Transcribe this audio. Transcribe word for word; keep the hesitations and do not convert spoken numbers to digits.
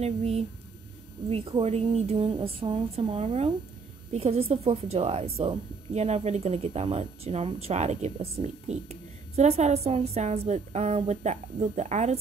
Be recording me doing a song tomorrow because it's the fourth of July, so you're not really gonna get that much. You know, I'm gonna try to give a sneak peek. So that's how the song sounds, but um, with the with the auto.